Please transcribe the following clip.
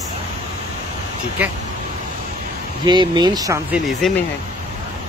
ठीक है, ये मेन शांज़ेलीज़े में है।